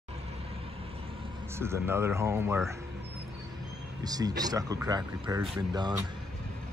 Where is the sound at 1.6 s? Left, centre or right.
Centre.